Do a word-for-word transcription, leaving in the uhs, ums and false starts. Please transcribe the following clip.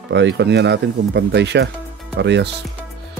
Paikon nga natin kung pantay siya. Parehas.